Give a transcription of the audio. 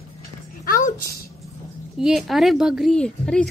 Ouch. ये अरे भग रही है। अरे।